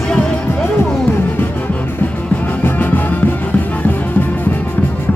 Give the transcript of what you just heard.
Del Perú.